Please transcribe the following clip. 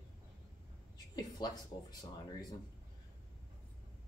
It's really flexible for some odd reason.